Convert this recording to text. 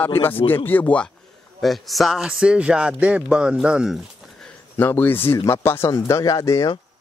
Lapli paske gen pye bwa. Sa se jaden bannann nan Brezil. M ap pase anndan jaden an.